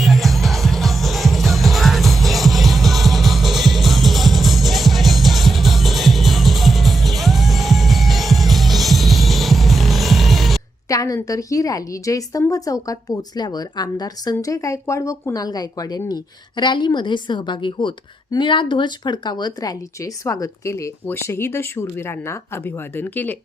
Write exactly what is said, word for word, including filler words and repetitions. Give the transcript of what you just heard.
त्यानंतर ही रॅली जयस्तंभ चौकात पोहोचल्यावर आमदार संजय गायकवाड व कुणाल गायकवाड यांनी रॅलीमध्ये सहभागी होत निळा ध्वज फडकावत रॅलीचे स्वागत केले व शहीद शूरवीरांना अभिवादन केले.